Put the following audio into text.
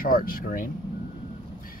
Chart screen.